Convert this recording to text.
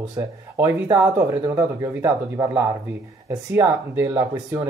Ho evitato, avrete notato che ho evitato di parlarvi sia della questione